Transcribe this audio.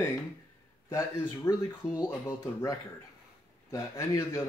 Thing that is really cool about the record that any of the other